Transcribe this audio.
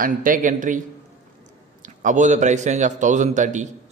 And take entry above the price range of 1030.